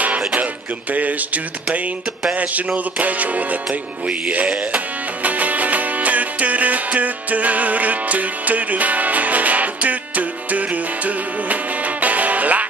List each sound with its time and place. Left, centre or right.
0.9 s music: right